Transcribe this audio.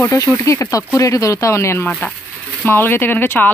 ఫోటోషూట్కి ఇక్కడ తక్కువ రేటు దొరుకుతూ ఉన్నాయి అనమాట. మామూలుగా అయితే కనుక చాలా.